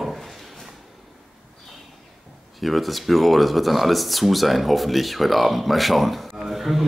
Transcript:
Hier wird das Büro, das wird dann alles zu sein, hoffentlich heute Abend. Mal schauen.